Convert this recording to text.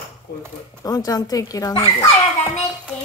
こいこい。どんちゃん手切らないで。だからダメって。